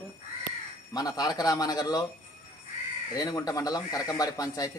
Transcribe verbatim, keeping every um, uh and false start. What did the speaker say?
మన తారక రామానగర్లో రేణిగుంట మండలం కరకంబాడి పంచాయతీ.